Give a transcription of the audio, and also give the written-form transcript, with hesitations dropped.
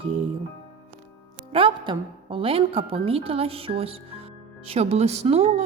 Раптом Оленка помітила щось, що блиснуло.